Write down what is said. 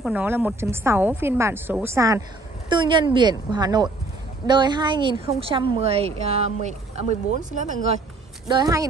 Của nó là 1.6 phiên bản số sàn, tư nhân biển của Hà Nội. Đời 2010, 10, 14, xin lỗi mọi người. Đời.